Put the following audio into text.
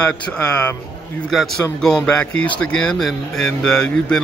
You've got some going back east again, and you've been